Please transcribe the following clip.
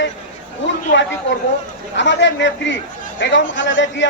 ফুল দোয়াটি করব। আমাদের নেত্রী বেগম খালেদা জিয়া।